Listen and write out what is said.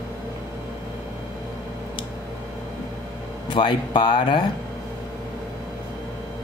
Vai para.